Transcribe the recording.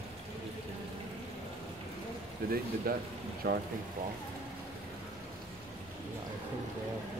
Did that jar thing fall? Yeah, I think they have.